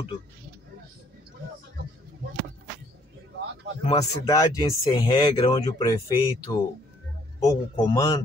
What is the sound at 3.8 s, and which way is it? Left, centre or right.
Speech, centre.